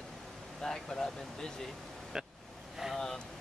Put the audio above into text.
Back, but I've been busy.